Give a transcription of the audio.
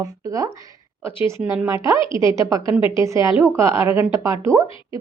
సాఫ్ట్గా వచ్చేసిందనమాట. ఇదైతే పక్కన పెట్టేసేయాలి ఒక అరగంట పాటు.